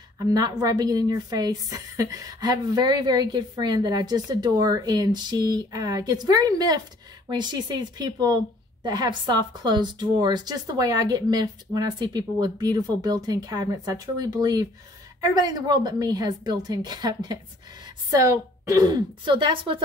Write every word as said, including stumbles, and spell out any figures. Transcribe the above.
I'm not rubbing it in your face. I have a very, very good friend that I just adore, and she uh, gets very miffed when she sees people that have soft closed drawers, just the way I get miffed when I see people with beautiful built-in cabinets. I truly believe everybody in the world but me has built-in cabinets. So, so that's what's